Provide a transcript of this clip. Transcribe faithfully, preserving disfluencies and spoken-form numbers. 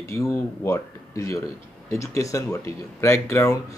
You, what is your education, what is your background.